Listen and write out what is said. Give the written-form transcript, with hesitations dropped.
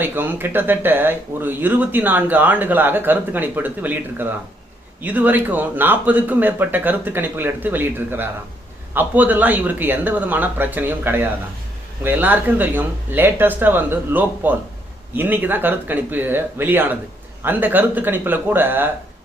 வரைக்கும் கிட்டத்தட்ட ஒரு 24 ஆண்டுகளாக கருத்து கணிப்பு எடுத்து வெளியிட்டிருக்கிறாராம். இதுவரைக்கும் 40க்கும் மேற்பட்ட கருத்து கணிப்புகள் எடுத்து வெளியிட்டிருக்கிறாராம். அப்போதெல்லாம் இவருக்கு எந்த விதமான பிரச்சனையும் கிடையாதான். உங்க எல்லாருக்கும் தெரியும், லேட்டஸ்டா வந்து லோக்பால் இன்னைக்கு தான் கருத்து கணிப்பு வெளியானது. அந்த கருத்து கணிப்புல கூட